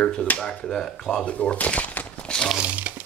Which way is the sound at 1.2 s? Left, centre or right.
Left.